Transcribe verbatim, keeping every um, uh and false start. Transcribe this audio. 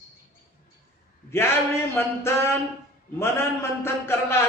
ज्यावेळी मंथन मनन मंथन करायला.